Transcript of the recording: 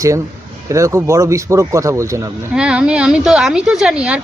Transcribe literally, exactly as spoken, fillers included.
এটা খুব বড় বিস্ফোরক কথা বলছেন আপনি। হ্যাঁ, আমি আমি তো আমি তো জানি আর।